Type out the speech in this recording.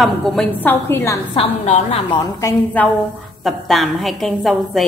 Phẩm của mình sau khi làm xong đó là món canh rau tập tàm hay canh rau dền.